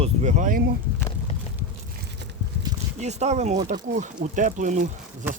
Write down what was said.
Здвигаємо і ставимо отаку утеплену.